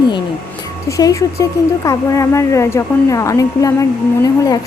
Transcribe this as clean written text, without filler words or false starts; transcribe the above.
নিয়ে নিই। তো সেই সূত্রে কিন্তু কাপড় আমার যখন অনেকগুলো আমার মনে হলো।